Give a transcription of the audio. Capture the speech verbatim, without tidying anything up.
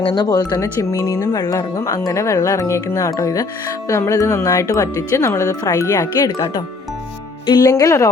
ഇറങ്ങുന്ന പോലെ തന്നെ ചെമ്മീനിൽ നിന്നും വെള്ളം ഇറങ്ങും. അങ്ങനെ വെള്ളം ഇറങ്ങിയേക്കുന്ന കേട്ടോ ഇത്. അപ്പോൾ നമ്മളിത് നന്നായിട്ട് വറ്റിച്ച് നമ്മളിത് ഫ്രൈ ആക്കി എടുക്കാം കേട്ടോ. ഇല്ലെങ്കിൽ ഒരു.